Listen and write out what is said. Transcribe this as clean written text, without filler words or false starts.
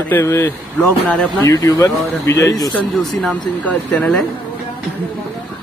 हुए ब्लॉग बना रहे हैं अपना यूट्यूबर विजय जोशी नाम से इनका चैनल है।